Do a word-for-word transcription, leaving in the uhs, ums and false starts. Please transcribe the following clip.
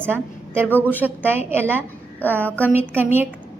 तर बघू शकताय, याला कमीत कमी एक.